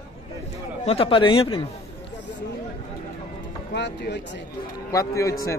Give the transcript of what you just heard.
Quanto a parelhinha, primo? 4.800. 4.800.